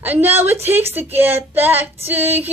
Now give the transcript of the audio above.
I know it takes to get back to